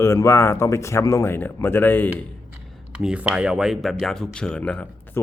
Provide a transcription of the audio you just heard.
อิญว่าต้องไปแคมป์ตรงไหนเนี่ยมันจะได้ มีไฟเอาไว้แบบยามฉุกเฉินนะครับ